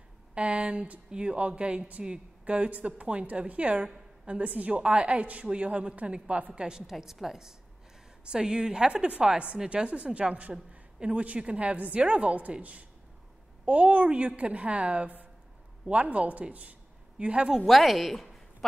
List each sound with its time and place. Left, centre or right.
0.3 s a woman's voice: right
6.6 s a woman's voice: centre; by 12.5 s right
13.7 s a woman's voice: right
17.6 s speech: centre